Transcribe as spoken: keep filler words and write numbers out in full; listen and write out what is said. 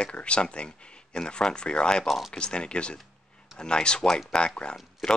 Or something in the front for your eyeball, because then it gives it a nice white background. You could